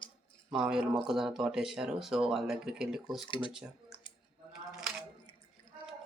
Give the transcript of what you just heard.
మామయ్యలు మొక్కజొన్న తోట వేశారు. సో వాళ్ళ దగ్గరికి వెళ్ళి కోసుకుని వచ్చారు.